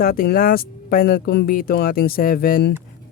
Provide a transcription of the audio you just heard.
Sa ating last final combi, itong ating 7.